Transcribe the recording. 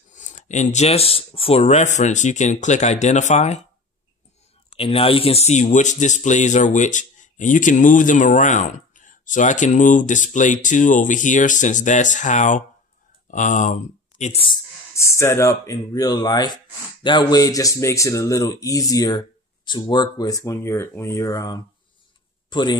And just for reference, you can click identify, and now you can see which displays are which, and you can move them around. So I can move display 2 over here since that's how it's set up in real life. That way it just makes it a little easier to work with when you're putting.